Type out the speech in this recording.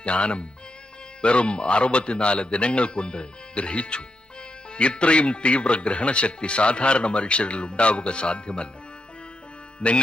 ജ്ഞാനം വെറും 64 ദിനങ്ങൾ കൊണ്ട് ഗ്രഹിച്ചു. ഇത്രയും തീവ്ര ഗ്രഹണശക്തി സാധാരണ മനുഷ്യരിൽ ഉണ്ടാവുക സാധ്യമല്ല. നിങ്ങൾ.